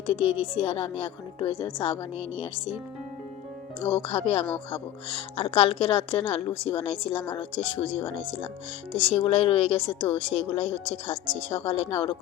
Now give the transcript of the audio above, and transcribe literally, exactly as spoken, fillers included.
দিয়ে দিছি। আর আমি এখন একটু চা বানিয়ে নিয়ে আসছি, ও খাবে আমিও খাবো। আর কালকে রাত্রে না লুচি বানাইছিলাম আর হচ্ছে সুজি বানাইছিলাম, তো সেগুলাই রয়ে গেছে, তো সেগুলাই হচ্ছে খাচ্ছি। সকালে না ওরকম।